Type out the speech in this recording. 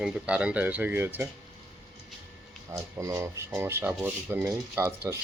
কিন্তু কারেন্টটা এসে গিয়েছে, আর কোনো সমস্যা আপাতত নেই, কাজটা।